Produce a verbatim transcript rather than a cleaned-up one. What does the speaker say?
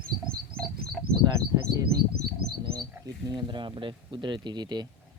બગાડ થશે નહીં અને કીટ નિયંત્રણ આપણે કુદરતી રીતે.